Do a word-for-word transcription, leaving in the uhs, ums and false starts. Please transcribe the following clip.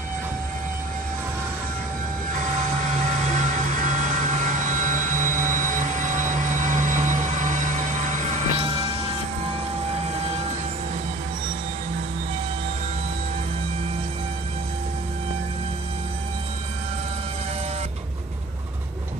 (no speech)